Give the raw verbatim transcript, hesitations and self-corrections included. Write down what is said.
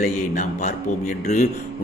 வேலையை நாம் பார்ப்போம் என்று.